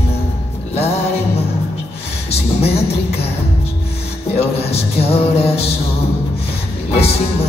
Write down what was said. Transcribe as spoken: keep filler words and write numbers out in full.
De lágrimas simétricas, de horas que ahora son milésimas.